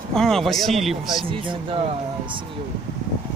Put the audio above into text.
А, Васильев, ходить, семья. Да, семьей.